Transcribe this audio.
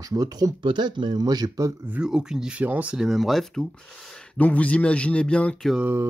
Je me trompe peut-être, mais moi j'ai pas vu aucune différence, c'est les mêmes refs, tout. Donc vous imaginez bien que